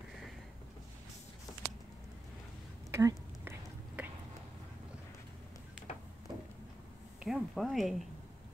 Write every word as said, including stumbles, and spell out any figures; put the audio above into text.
Good, good, good. Good boy.